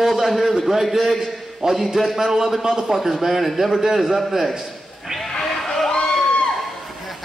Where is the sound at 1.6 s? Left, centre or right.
Right.